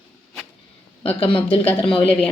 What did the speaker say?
Vakkom Abdul Khader മൗലവിയാണ്.